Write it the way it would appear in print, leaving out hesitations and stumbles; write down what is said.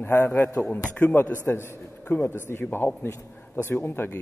Herr, rette uns. Kümmert es dich überhaupt nicht, dass wir untergehen?